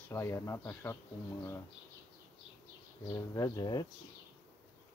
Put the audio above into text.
L-a iernat așa cum vedeți.